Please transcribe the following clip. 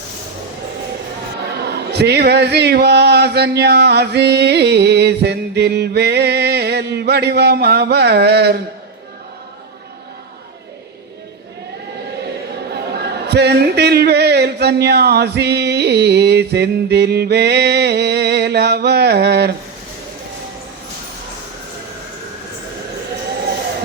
சிவ சிவா சந்நியாசி செந்தில் வேல் வடிவம் அவர். செந்தில் வேல் சந்நியாசி செந்தில் வேல் அவர்.